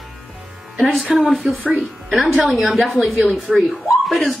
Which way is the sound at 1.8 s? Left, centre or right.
Centre.